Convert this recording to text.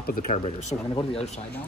Of the carburetor. So we're going to go to the other side now.